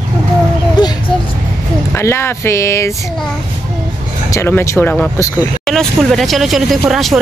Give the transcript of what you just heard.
अल्लाह हाफिज़। चलो मैं छोड़ा हूँ आपको स्कूल। चलो स्कूल बेटा, चलो चलो, देखो रश हो।